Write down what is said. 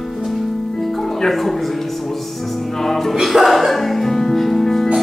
Ja, gucken Sie nicht so, das ist ein Name.